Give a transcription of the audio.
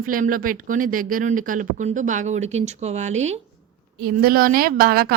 ఫ్లేమ్లో పెట్టుకొని దగ్గరుండి కలుపుకుంటూ బాగా ఉడికించుకోవాలి. ఇందులోనే బాగా.